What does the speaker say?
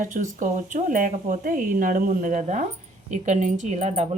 చూసుకోవచ్చు. లేకపోతే ఈ నడుము ఉంది కదా, ఇక్కడ నుంచి ఇలా డబుల్.